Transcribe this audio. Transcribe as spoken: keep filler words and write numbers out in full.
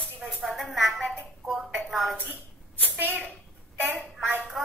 Device வந்து magnetic core technology, speed ten micro.